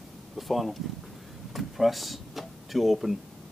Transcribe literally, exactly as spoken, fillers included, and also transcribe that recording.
The funnel. Press to open.